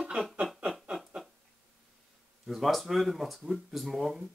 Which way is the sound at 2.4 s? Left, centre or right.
Centre.